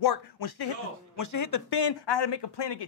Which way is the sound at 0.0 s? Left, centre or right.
Left.